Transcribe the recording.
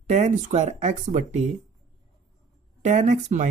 Tan square x बटे tan x।